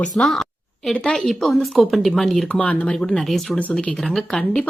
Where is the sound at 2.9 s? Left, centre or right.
Centre.